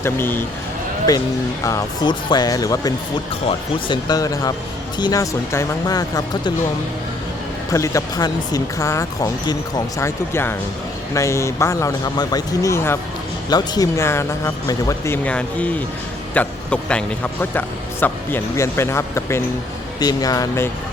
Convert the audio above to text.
จะมีเป็น food fair หรือว่าเป็น food court food center นะครับ ที่น่าสนใจมาก ๆ ครับเขาจะรวม ผลิตภัณฑ์สินค้าของกินของใช้ทุกอย่างในบ้านเรานะครับ มาไว้ที่นี่ครับ แล้วทีมงานนะครับ หมายถึงว่าทีมงานที่จัดตกแต่งนี่ครับก็จะสับเปลี่ยนเวียนไปนะครับ จะเป็นทีมงานใน